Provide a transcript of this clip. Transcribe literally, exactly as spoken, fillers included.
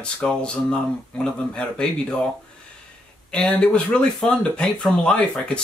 Skulls in them. One of them had a baby doll. And it was really fun to paint from life. I could